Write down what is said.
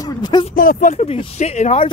This motherfucker be shitting hard.